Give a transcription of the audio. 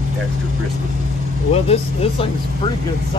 Extra Christmases. Well, this thing's pretty good size.